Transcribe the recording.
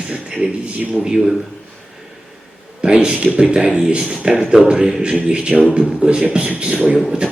W telewizji mówiłem, pańskie pytanie jest tak dobre, że nie chciałbym go zepsuć swoją odpowiedzią.